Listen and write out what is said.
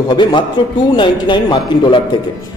হবে মাত্র 299 মার্কিন ডলার থেকে।